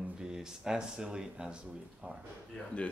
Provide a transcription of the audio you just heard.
Be as silly as we are. Yeah.